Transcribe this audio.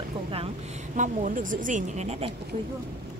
Cố gắng mong muốn được giữ gìn những cái nét đẹp của quê hương.